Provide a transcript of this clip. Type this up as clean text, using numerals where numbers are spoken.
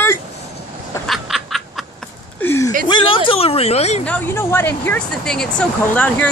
We love delivering, right? No, you know what? And here's the thing. It's so cold out here.